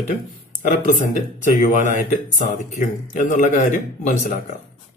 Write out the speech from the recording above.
Represent ചെയ്യുവാനായിട്ട് സാധിക്കും എന്നുള്ള കാര്യം മനസ്സിലാക്കാം.